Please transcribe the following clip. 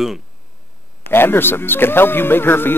Anderson's can help you make her feel.